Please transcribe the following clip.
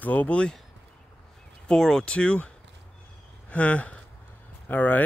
Globally. 402. Huh. All right.